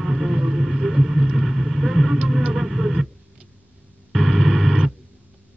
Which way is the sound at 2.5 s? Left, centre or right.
Centre.